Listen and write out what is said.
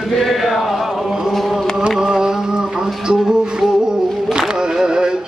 عطف.